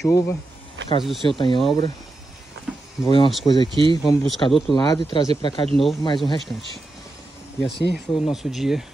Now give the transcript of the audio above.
Chuva, casa do senhor tá em obra. Vou ver umas coisas aqui, vamos buscar do outro lado e trazer pra cá de novo mais um restante. E assim foi o nosso dia.